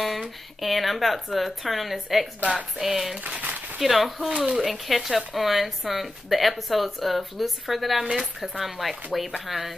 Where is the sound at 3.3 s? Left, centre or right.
Right.